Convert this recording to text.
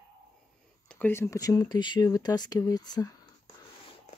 Только здесь он почему-то еще и вытаскивается.